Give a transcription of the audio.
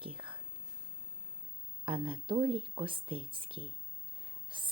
Анатолій Костецький.